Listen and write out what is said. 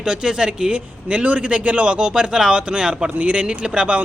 వచ్చేసరికి నెల్లూరుకి దగ్గరలో ఒక ఉపరితల ఆవర్తనం ఏర్పడుతుంది. ఈ రెండింటి ప్రభావం.